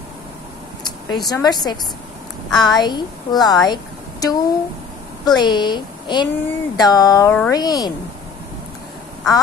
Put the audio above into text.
Page number 6. I like to play in the rain.